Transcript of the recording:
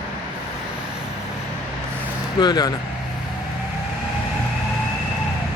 Böyle yani.